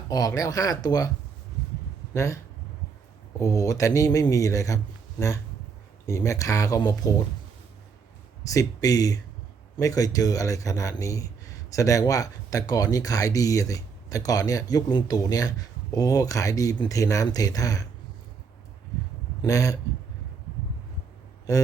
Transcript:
ออกแล้ว5ตัว นะ โอ้โหแต่นี่ไม่มีเลยครับนะ นี่แม่ค้าก็มาโพสต์10 ปี ไม่เคยเจออะไรขนาดนี้ แสดงว่าแต่ก่อนนี่ขายดีอะสิแต่ก่อนเนี่ยยุคลุงตู่เนี่ยโอ้ขายดีเป็นเทน้ำเทท่า นะฮะ